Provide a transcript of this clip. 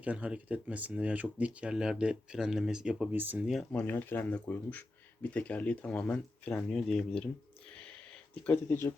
Hareket etmesin veya çok dik yerlerde frenleme yapabilsin diye manuel fren de koyulmuş. Bir tekerleği tamamen frenliyor diyebilirim. Dikkat edecek.